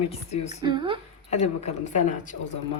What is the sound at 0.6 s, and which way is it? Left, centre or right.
Speech, centre.